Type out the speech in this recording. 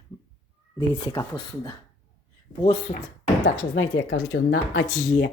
Дивіться, яка посуда. Посуд. Так що, знаєте, як кажуть, он на атьє.